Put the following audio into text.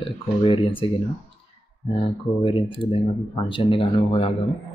කෝවේරියන්ස් එක එනවා. කෝවේරියන්ස් එක දැන් අපි ෆන්ක්ෂන් එක අනුව හොයාගමු.